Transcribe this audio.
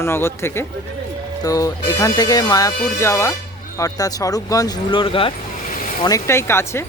নগর থেকে। তো এখান থেকে মায়াপুর যাওয়া অর্থাৎ স্বরূপগঞ্জ হুলোরঘাট অনেকটাই কাছে।